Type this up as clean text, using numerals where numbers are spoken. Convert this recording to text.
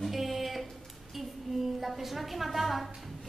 Y las personas que mataban,